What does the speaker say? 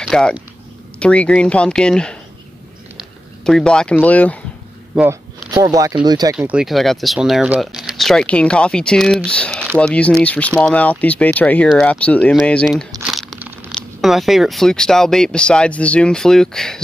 Got 3 green pumpkin, 3 black and blue. Well, 4 black and blue technically because I got this one there, but Strike King coffee tubes. Love using these for smallmouth. These baits right here are absolutely amazing. My favorite fluke style bait besides the Zoom fluke.